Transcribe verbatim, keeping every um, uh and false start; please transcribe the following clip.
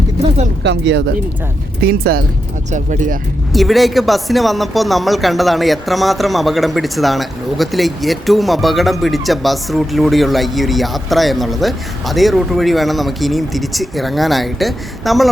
कितना साल काम किया उधर? तीन साल। तीन साल, अच्छा, बढ़िया. ഇവിടേക്ക് ബസ്സിന് വന്നപ്പോൾ നമ്മൾ കണ്ടതാണ് എത്രമാത്രം അപകടം പിടിച്ചതാണ് ലോകത്തിലെ ഏറ്റവും അപകടം പിടിച്ച ബസ് റൂട്ടിലൂടെയുള്ള ഈ ഒരു യാത്ര എന്നുള്ളത്. അതേ റൂട്ട് വഴി വേണം നമുക്ക് ഇനിയും തിരിച്ച് ഇറങ്ങാനായിട്ട്. നമ്മൾ.